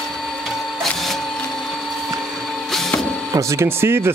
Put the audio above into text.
As you can see, the